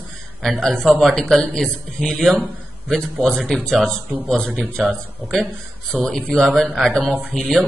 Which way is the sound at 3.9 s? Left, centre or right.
Right.